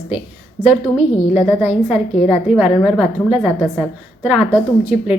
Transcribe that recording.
असते. जर तुम्हीही लताताईंसारखे रात्री वारंवार बाथरूमला जात असाल तर आता तुमची प्लेट.